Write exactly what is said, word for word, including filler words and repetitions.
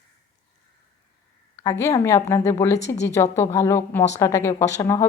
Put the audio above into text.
আগে আমি আপনাদের বলেছি যে যত ভালো মশলাটাকে কষানো হবে।